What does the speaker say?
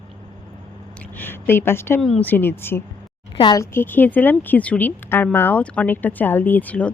তো এই পাশটা আমি মুছে নিচ্ছি। কালকে খেয়েছিলাম খিচুড়ি, আর মাও অনেকটা চাল দিয়েছিল।